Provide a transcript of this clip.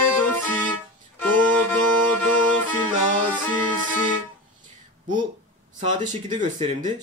Do, si, do, do, do, si, la, si, si. Bu sade şekilde gösterimdi.